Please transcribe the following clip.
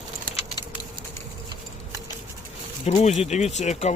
Друзі, дивіться, яка